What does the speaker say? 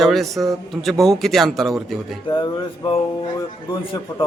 त्यावेळेस तुमचे भाऊ किती अंतरावरती होते? त्यावेळेस भाऊ एक 200 फुटा.